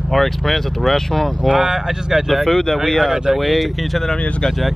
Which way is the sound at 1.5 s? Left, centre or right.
Centre.